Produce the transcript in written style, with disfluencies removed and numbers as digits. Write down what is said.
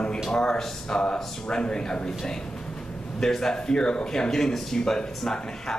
When we are surrendering everything, there's that fear of, okay, I'm giving this to you, but it's not going to happen.